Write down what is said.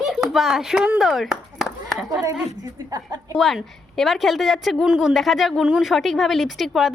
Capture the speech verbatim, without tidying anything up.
বাহ, সুন্দর। ওয়ান। এবার খেলতে যাচ্ছে গুনগুন। দেখা যাক গুনগুন সঠিকভাবে লিপস্টিক পরাতে।